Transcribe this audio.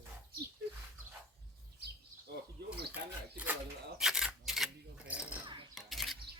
ก็คิดอยู่เหมือนกันแหละคิดว่าเราจะเอา คนที่เขาแพ้